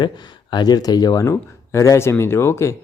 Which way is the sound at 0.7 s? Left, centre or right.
Left.